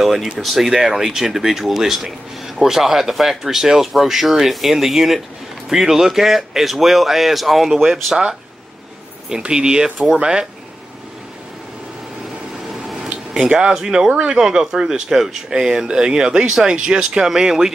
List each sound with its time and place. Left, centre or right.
0.0 s speech: centre
9.4 s speech: right
12.8 s a sound: centre
13.5 s speech: right
13.7 s speech: centre